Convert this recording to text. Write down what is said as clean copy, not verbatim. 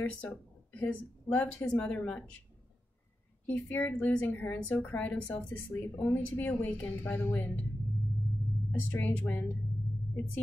Loved his mother much. He feared losing her and so cried himself to sleep, only to be awakened by the wind. A strange wind. It seemed.